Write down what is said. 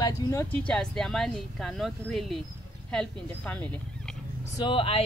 But you know, teachers, their money cannot really help in the family. So I